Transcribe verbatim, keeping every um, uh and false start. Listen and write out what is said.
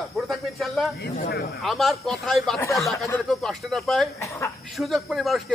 মনে থাকবে ইনশাল্লাহ। আমার কথায় বার্তা লেখা যেন কেউ কষ্ট না পায়, সুযোগ করে মানুষকে।